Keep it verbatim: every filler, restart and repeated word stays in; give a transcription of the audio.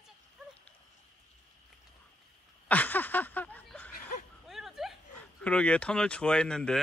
왜 이러지? 그러게, 터널 좋아했는데.